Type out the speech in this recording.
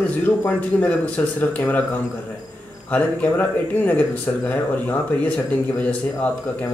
0.3 megapixel सिर्फ camera काम कर रहा है, हालांकि कैमरा 18 मेगापिक्सल का है और यहाँ पर ये सेटिंग की वजह से आपका कैमरा।